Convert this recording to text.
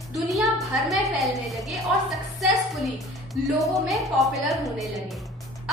दुनिया भर में फैलने लगे और सक्सेसफुली लोगों में पॉपुलर होने लगे।